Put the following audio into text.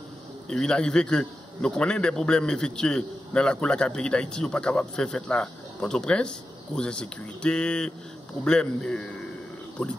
Et il arrivé que nous connaissons des problèmes effectués dans la cour la pays d'Haïti, pas capable de faire fête là Port-au-Prince, cause d'insécurité, problème politique.